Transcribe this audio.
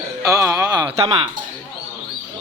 Oo, tama.